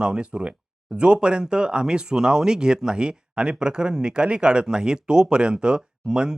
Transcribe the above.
सुरू आहे. जोपर्यंत आम्ही सुनावणी घेत नाही आणि प्रकरण निकाली काढत नाही तोपर्यंत मंदिर.